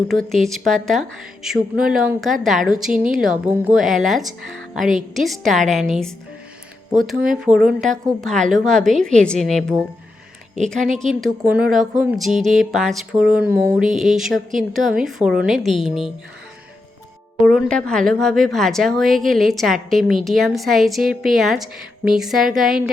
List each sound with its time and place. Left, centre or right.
0.1 s speech: centre
7.4 s speech: centre
10.8 s a woman's voice: right
11.0 s speech: centre
17.4 s speech: centre